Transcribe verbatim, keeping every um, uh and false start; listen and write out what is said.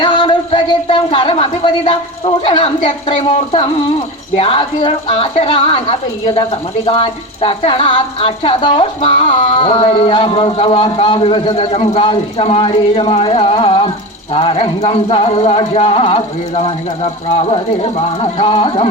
ദുഷ്ടചിത്തം ഖരമഭിപതിതം ദൂഷണം ച ത്രിമൂർധം വ്യാഹ്യ ആശരാൻ അപിയുധ സമതികാൻ തക്ഷണാത് അക്ഷദോഷ്മാ. സോദര്യാ പ്രോക്തവാർത്താ വിവശത ചമുഖാദിഷ്ടമാരീരമായ താരംഗം സാറുദാക്ഷ്യാ പ്രീതമനുഗത പ്രാവതേ ബാണഘാതം.